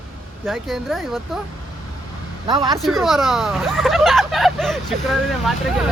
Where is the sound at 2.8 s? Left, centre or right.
Centre.